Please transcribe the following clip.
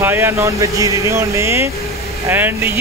खाया नॉन वेजिटेरियनों ने। एंड।